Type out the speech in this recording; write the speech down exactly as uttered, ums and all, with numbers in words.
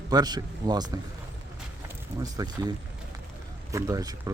Перший власник. Ось такий Hyundaiчик.